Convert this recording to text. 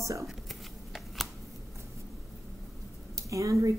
And